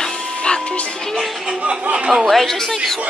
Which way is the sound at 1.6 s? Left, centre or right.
Right.